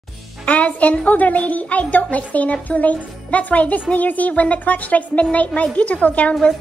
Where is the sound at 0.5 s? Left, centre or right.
Left.